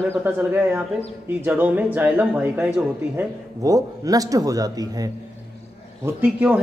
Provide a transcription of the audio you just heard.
हमें पता चल गया यहाँ पे कि जड़ों में जाइलम वाहिकाएं जो होती हैं वो नष्ट हो जाती हैं। होती क्यों?